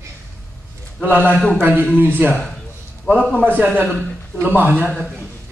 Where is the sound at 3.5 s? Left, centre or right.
Right.